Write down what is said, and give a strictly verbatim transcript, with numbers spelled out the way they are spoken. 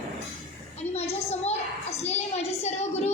आणि माझ्यासमोर असलेले माझे सर्व गुरु.